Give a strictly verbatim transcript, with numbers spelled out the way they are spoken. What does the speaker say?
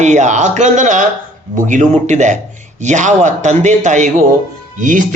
ಆಕ್ರಂದನ ಮುಗಿಲು ಮುಟ್ಟಿದೆ. ಯಾವ ತಂದೆ ತಾಯಿಗೂ ಈ ಸ್ಥಿತಿ.